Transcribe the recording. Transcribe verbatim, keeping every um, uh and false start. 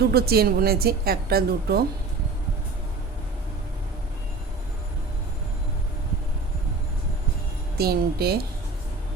দুটো চেন বুনেছি, একটা দুটো তিনটে।